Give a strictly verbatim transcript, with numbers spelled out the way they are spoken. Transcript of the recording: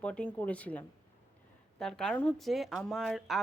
Potting করেছিলাম। তার কারণ হচ্ছে আমার।